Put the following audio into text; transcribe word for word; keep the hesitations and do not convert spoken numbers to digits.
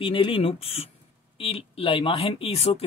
Linux y la imagen I S O que